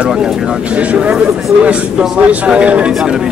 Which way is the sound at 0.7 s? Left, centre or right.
Right.